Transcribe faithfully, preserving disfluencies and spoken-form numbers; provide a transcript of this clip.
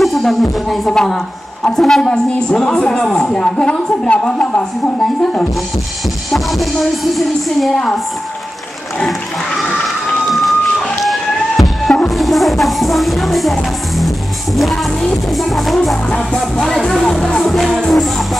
Cudownie zorganizowana. A co najważniejsze, Gorące aura brawa. sprzyja. Gorące brawa dla waszych organizatorów. To na pewno już słyszeliście nie raz. Kochani, trochę powspominamy teraz. Ja nie jestem taka młoda, ale dawno, dawno temu już.